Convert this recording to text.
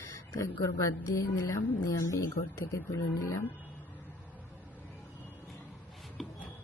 তো এক ঘর বাদ দিয়ে নিলাম, নিয়ে আমি এই ঘর থেকে তুলে নিলাম।